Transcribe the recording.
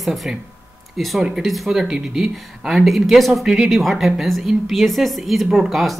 Subframe. Sorry, it is for the TDD. And in case of TDD, what happens in PSS is broadcast.